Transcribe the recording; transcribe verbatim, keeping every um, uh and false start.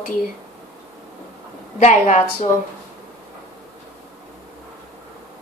Dai cazzo.